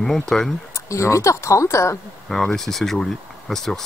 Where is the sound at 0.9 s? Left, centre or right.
Left.